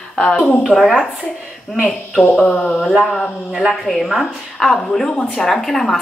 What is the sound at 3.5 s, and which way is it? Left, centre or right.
Speech, centre.